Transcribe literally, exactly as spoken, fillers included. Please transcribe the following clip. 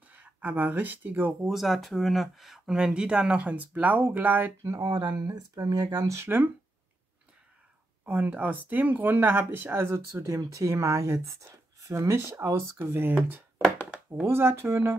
Aber richtige Rosatöne. Und wenn die dann noch ins Blau gleiten, oh, dann ist bei mir ganz schlimm. Und aus dem Grunde habe ich also zu dem Thema jetzt für mich ausgewählt Rosatöne.